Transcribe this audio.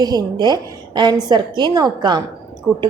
ന്റെ answer key നോക്കാം.